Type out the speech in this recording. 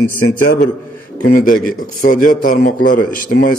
Sentyabr kunidagi iqtisodiyot tarmoqlari, ijtimoiy.